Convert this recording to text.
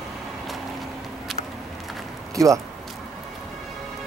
Qui va?